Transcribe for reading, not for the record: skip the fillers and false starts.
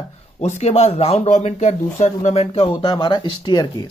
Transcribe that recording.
उसके बाद round robin का दूसरा टूर्नामेंट का होता है हमारा स्टेयर केस।